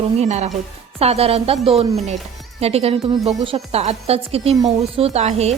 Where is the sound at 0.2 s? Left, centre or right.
Right.